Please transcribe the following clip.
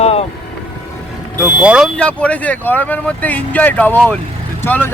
তো গরম যা পড়েছে, গরমের মধ্যে এনজয় ডবল। চলো।